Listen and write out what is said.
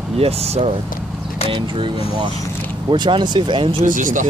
Yes, sir. Andrew in Washington. We're trying to see if Andrew can